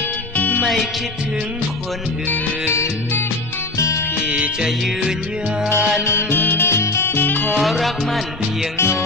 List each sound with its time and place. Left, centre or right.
0.4 s music: left
2.7 s music: left
3.7 s music: left
4.3 s music: right
5.7 s music: left
7.6 s music: centre
8.7 s music: left